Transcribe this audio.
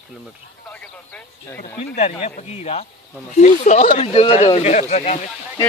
کلومیٹر۔ پندا رہیا فقیر آ۔ ساری جگہ جان۔